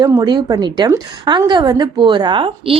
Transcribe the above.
முடிவு பண்ணிட்டு அங்க வந்து போறா.